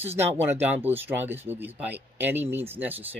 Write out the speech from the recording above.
This is not one of Don Bluth's strongest movies by any means necessary.